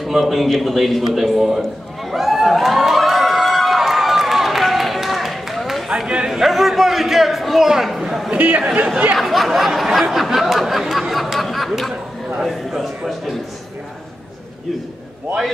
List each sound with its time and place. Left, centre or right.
0.0 s speech: centre
1.6 s crowd: centre
5.9 s chatter: centre
6.4 s a sound: centre
8.4 s speech: right
9.1 s speech: centre